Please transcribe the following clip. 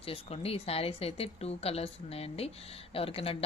చేసుకోండి. ఈ శారీస్ అయితే 2 కలర్స్ ఉన్నాయండి. ఎవరికైనా.